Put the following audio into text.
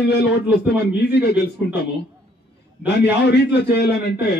5,000 ఓట్లు వస్తే మనం ఈజీగా గెలుచుకుంటాము. దాన్ని ಯಾವ రీతిలో చేయాలనంటే.